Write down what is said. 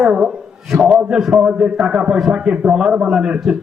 সহজে সহজে টাকা পয়সাকে ডলার বানানোর চেষ্টা।